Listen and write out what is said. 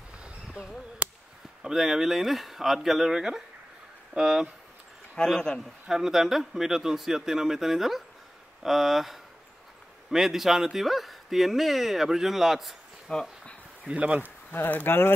අපි දැන් ඇවිල්ලා ඉන්නේ ආර්ට් ගැලරි එකට. හැරෙන තැනට. හැරෙන තැනට මීටර් 300ක් තියෙනවා මෙතන ඉඳලා. මේ දිශානතිව තියෙන්නේ ඇබොරිජිනල් ආර්ට්ස්. ඔව්. ගිහිල්ලා බලමු. ගල්.